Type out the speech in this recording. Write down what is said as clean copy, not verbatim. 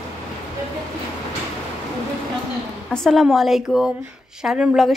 আসসালামু আলাইকুম, শারমিন ব্লগের।